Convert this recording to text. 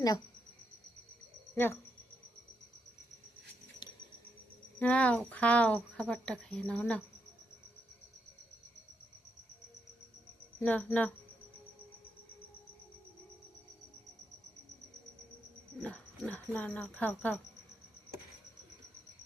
নাও নাও নাও, খাও, খাবারটা খেয়ে নাও, নাও নাও নাও নাও নাও নাও নাও, খাও খাও।